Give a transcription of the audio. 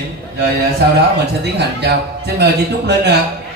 Rồi sau đó mình sẽ tiến hành trao. Xin mời chị Trúc Linh ạ.